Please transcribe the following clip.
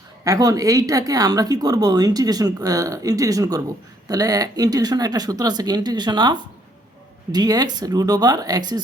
এখন এইটাকে আমরা কি করব? ইন্টিগ্রেশন করব। তাহলে ইন্টিগ্রেশন একটা সূত্র আছে কি? Integration of dx root over x.